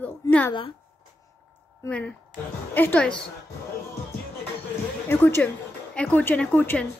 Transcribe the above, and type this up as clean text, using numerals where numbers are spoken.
Nada. Bueno, esto es. Escuchen, escuchen, escuchen.